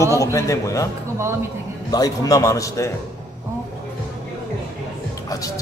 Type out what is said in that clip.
보고 팬 된 거야? 그거 마음이 되게. 나이 겁나 많으시대. 어? 아, 진짜?